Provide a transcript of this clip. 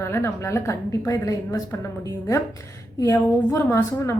நம்மளால் கண்டிப்பாக இதில் இன்வெஸ்ட் பண்ண முடியுங்க. ஒவ்வொரு மாதமும் நம்ம.